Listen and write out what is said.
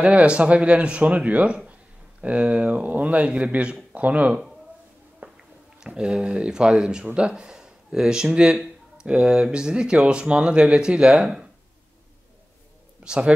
Ve Safevilerin sonu diyor. Onunla ilgili bir konu ifade edilmiş burada. Şimdi biz dedik ki Osmanlı Devleti ile Safevi